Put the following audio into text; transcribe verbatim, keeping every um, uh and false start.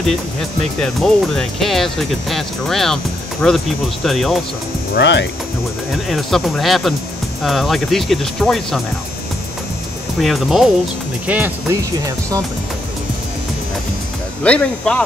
You have to make that mold and that cast so you can pass it around for other people to study also. Right. And with it. And, and if something would happen, uh, like if these get destroyed somehow, if we have the molds and the cast, at least you have something. That's, that's living fossil.